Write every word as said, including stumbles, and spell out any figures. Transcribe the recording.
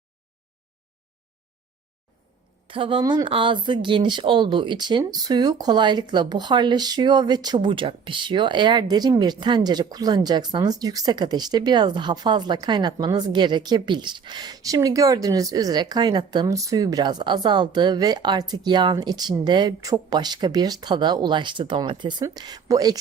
Tavamın ağzı geniş olduğu için suyu kolaylıkla buharlaşıyor ve çabucak pişiyor. Eğer derin bir tencere kullanacaksanız yüksek ateşte biraz daha fazla kaynatmanız gerekebilir. Şimdi gördüğünüz üzere kaynattığım suyu biraz azaldı ve artık yağın içinde çok başka bir tada ulaştı domatesim. Bu